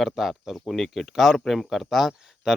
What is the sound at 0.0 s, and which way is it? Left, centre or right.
Speech, centre.